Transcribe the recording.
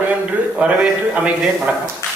வரவேற்று அமைகிறேன். வணக்கம்.